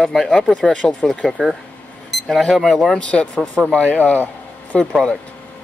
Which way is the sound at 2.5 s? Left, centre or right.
Centre.